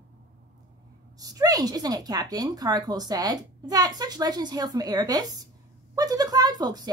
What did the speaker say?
Strange, isn't it, Captain? Karakul said, that such legends hail from Erebus? What do the cloud folk say?